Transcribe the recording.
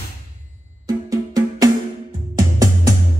(no speech)